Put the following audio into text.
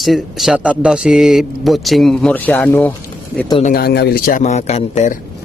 Shout out daw si Butching Murciano. Ito nangangawil siya mga kanter.